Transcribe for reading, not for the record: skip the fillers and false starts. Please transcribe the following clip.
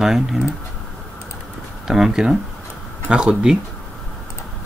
Line هنا، تمام كده. هاخد دي.